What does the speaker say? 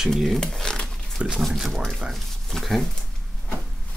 You, but it's nothing to worry about, okay?